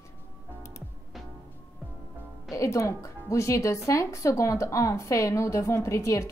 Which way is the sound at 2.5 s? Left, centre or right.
Left.